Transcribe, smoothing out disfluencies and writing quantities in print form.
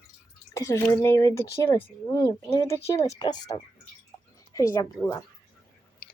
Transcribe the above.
Ти що ж від неї відучилася? Ні, не відучилась, просто щось забула.